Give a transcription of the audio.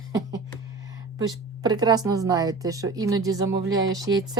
Ви ж прекрасно знаєте, що іноді замовляєш яйце.